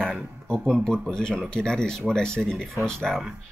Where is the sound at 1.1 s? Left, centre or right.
Centre.